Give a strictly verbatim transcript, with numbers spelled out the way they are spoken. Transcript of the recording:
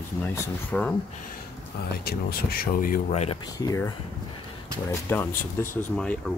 It's nice and firm. I can also show you right up here what I've done. So this is my